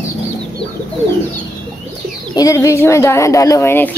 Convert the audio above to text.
इधर बीच में दाना डालो मैंने।